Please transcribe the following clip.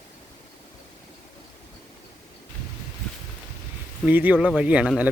വീതിയുള്ള വഴിയാണ്.